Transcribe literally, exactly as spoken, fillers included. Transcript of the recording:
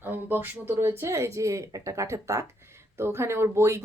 Box মতো রয়েছে, এই যে একটা কাঠের তাক, তো ওখানে ওর বই।